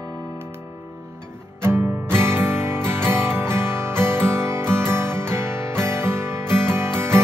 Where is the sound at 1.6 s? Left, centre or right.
Right.